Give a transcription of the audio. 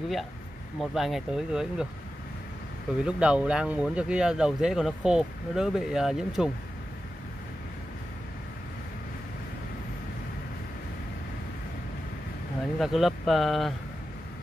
Quý vị ạ, một vài ngày tới tưới cũng được. Bởi vì lúc đầu đang muốn cho cái đầu rễ của nó khô, nó đỡ bị nhiễm trùng. Chúng ta cứ lấp.